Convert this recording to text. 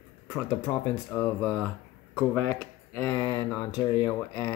The province of Quebec and Ontario.